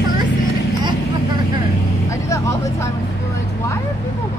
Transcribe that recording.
Person ever. I do that all the time when people are like, why are people